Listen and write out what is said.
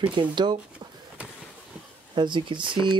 Freaking dope. As you can see,